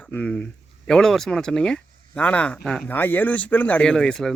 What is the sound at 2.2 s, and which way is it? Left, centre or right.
Speech, left.